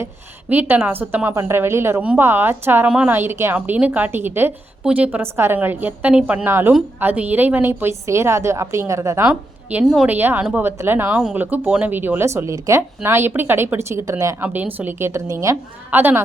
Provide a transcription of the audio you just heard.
வீட்டை நான் சுத்தமாக பண்ணுறேன், வெளியில் ரொம்ப ஆச்சாரமாக நான் இருக்கேன் அப்படின்னு காட்டிக்கிட்டு பூஜை புரஸ்காரங்கள் எத்தனை பண்ணாலும் அது இறைவனை போய் சேராது அப்படிங்கிறத தான் என்னுடைய அனுபவத்தில் நான் உங்களுக்கு போன வீடியோவில் சொல்லியிருக்கேன். நான் எப்படி கடைப்பிடிச்சிக்கிட்டு இருந்தேன் அப்படின்னு சொல்லி கேட்டிருந்தீங்க. அதை நான்